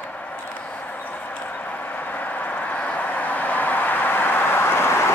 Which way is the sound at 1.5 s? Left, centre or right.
Left.